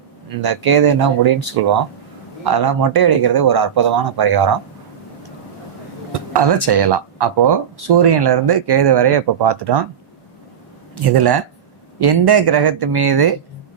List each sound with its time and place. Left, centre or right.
0.3 s speech: right
6.3 s speech: right
11.0 s speech: right